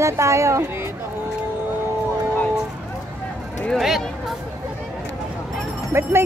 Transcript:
Na tayo. Ayun. Ba't may